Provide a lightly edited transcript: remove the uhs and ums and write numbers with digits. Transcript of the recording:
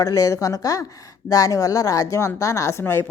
లేదు కనుక దానివల్ల రాజ్యం అంతా నాశనం అయిపోతుంది.